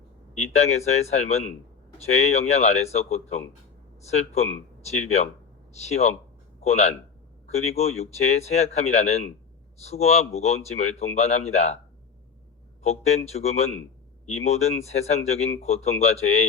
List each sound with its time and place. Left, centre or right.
0.3 s a man's voice: left
12.8 s speech: left